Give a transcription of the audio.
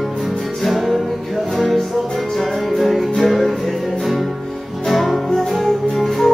เธอไม่เคยสนใจไม่เคยเห็น ต้องเป็น